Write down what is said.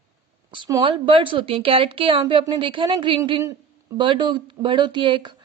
Small birds होती हैं। Carat के यहाँ पे आपने देखा है ना, green green bird होती है एक।